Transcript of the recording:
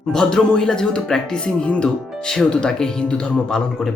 ভদ্রমহিলা যেহেতু প্র্যাকটিসিং হিন্দু, সেহেতু তাকে হিন্দু ধর্ম পালন করে।